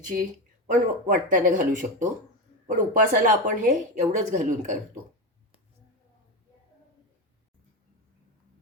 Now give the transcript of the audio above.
पण वाटताना घालू शकतो, पण उपासाला आपण हे एवढंच घालून करतो.